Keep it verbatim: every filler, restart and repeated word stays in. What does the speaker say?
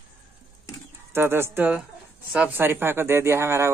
तो दोस्तों सब शरीफा को दे दिया है मेरा।